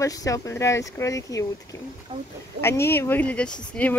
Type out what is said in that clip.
Больше всего понравились кролики и утки. Они выглядят счастливыми.